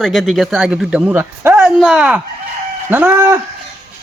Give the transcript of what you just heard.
গেতে গেছে আগে দুইটা মুড়া। এ না না না।